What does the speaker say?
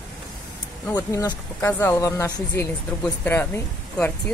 Ну вот, немножко показала вам нашу зелень с другой стороны квартиры.